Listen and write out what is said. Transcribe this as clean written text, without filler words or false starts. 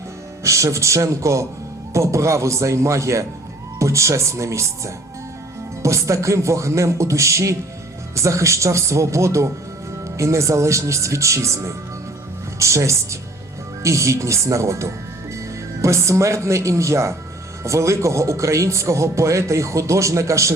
Шевченко по праву займає почесне місце, бо з таким вогнем у душі захищав свободу і незалежність вітчизни, честь і гідність народу. Безсмертне ім'я великого українського поета і художника.